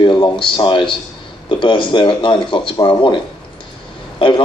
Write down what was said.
Alongside the berth there at 9 o'clock tomorrow morning. Overnight.